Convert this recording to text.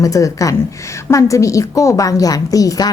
มาเจอกัน มันจะมีอีโก้บางอย่างตีกัน